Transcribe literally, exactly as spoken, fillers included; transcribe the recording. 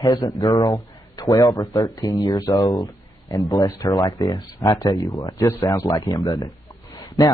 Peasant girl, twelve or thirteen years old, and blessed her like this? I tell you what, just sounds like him, doesn't it? Now,